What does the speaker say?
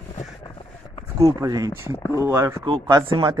Desculpa, gente. Eu acho que eu quase sem material.